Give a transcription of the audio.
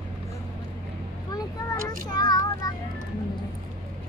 Una no sé ahora.